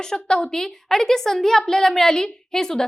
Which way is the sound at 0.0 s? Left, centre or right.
Centre.